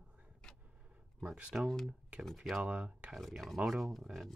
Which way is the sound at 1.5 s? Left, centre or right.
Centre.